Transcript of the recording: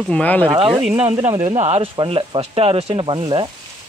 மேலே. அதாவது இன்னும் வந்து நம்ம இது வந்து ஹார்வெஸ்ட் பண்ணல, ஃபஸ்ட்டு ஹார்வெஸ்ட் இன்னும் பண்ணல.